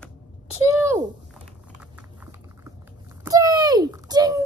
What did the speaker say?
2, 3! Ding,